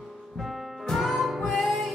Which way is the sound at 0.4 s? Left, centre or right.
Centre.